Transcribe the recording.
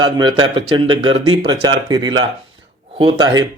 मिळत आहे. प्रचंड गर्दी प्रचार फेरीला होत आहे.